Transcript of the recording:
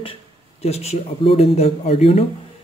Just upload in the Arduino.